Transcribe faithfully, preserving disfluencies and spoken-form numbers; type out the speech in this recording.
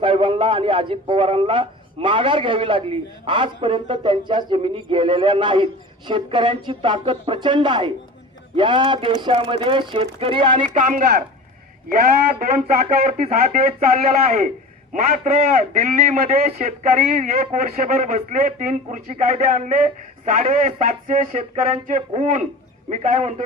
साहेबांना आणि अजित पवारांना माघार घ्यावी लागली. आजपर्यंत त्यांच्या जमिनी गेलेल्या नाहीत. शेतकऱ्यांची ताकद प्रचंड आहे. या देशामध्ये शेतकरी आणि कामगार या दोन चाकावरतीच हा देश चाललेला आहे. मात्र दिल्लीमध्ये शेतकरी एक वर्षभर बसले, तीन कृषी कायदे आणले, साडेसातशे शेतकऱ्यांचे खून. मी काय म्हणतो?